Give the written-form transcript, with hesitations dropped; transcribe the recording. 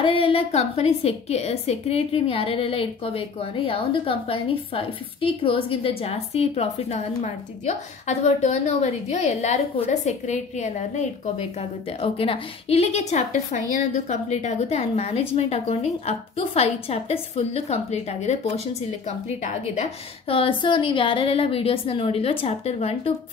ಯಾರ್ಯಾರೆಲ್ಲ company ಸೆಕ್ರೆಟ್ರಿನ ಯಾರ್ಯಾರೆಲ್ಲ ಇಟ್ಕೋಬೇಕು ಅಂದರೆ, ಯಾವೊಂದು ಕಂಪನಿ 50 ಕ್ರೋರ್ಸ್ಗಿಂತ ಜಾಸ್ತಿ ಪ್ರಾಫಿಟ್ನ ಅರ್ನ್ ಮಾಡ್ತಿದ್ಯೋ ಅಥವಾ ಟರ್ನ್ ಓವರ್ ಇದೆಯೋ, ಎಲ್ಲರೂ ಕೂಡ ಸೆಕ್ರೆಟ್ರಿ ಅನ್ನೋದನ್ನ ಇಟ್ಕೋಬೇಕಾಗುತ್ತೆ, ಓಕೆನಾ? ಇಲ್ಲಿಗೆ ಚಾಪ್ಟರ್ 5 ಅನ್ನೋದು ಕಂಪ್ಲೀಟ್ ಆಗುತ್ತೆ. And management accounting up to five chapters full complete ಆಗಿದೆ. ಪೋರ್ಷನ್ಸ್ ಇಲ್ಲಿ ಕಂಪ್ಲೀಟ್ ಆಗಿದೆ. ಸೊ ನೀವು ಯಾರ್ಯಾರೆಲ್ಲ ವೀಡಿಯೋಸ್ನ ನೋಡಿಲ್ವೋ, ಚಾಪ್ಟರ್ 1 ಟು